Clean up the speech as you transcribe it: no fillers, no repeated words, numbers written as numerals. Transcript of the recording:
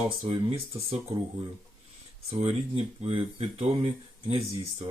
Мав своє місто з округою, своєрідні питомі князівства.